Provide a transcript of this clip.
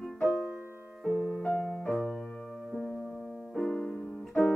(no speech)